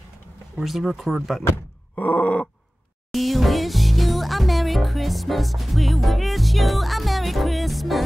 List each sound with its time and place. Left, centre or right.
0.6 s speech: centre
2.0 s groan: left
3.1 s music: centre